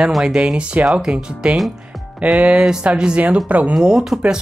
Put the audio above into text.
Numa ideia inicial que a gente tem, estar dizendo para um outro personagem.